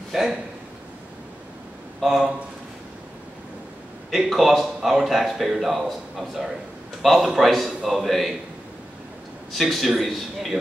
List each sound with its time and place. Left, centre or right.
0.1 s a man's voice: centre
2.0 s speech: centre
4.3 s a man's voice: centre
9.5 s speech: centre